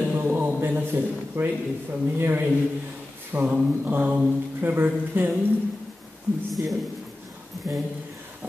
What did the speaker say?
We'll all benefit greatly from hearing from Trevor Timm, who's here. Okay.